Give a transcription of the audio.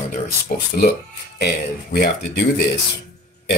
Is supposed to look. And we have to do this.